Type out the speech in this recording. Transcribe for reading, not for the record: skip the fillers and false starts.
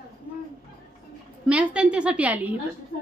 मी आज त्यांच्यासाठी आली इथं.